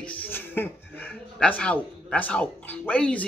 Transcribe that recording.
That's how crazy.